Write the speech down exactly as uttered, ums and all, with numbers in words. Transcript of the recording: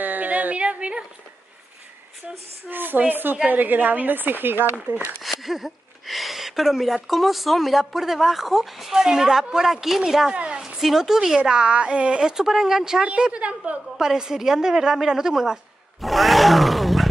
Mira, mira, mira. Son súper Son súper grandes y gigantes. Pero mirad cómo son, mirad por debajo por y mirad por aquí, mirad. Si no tuviera eh, esto para engancharte, esto tampoco. Parecerían de verdad. Mira, no te muevas.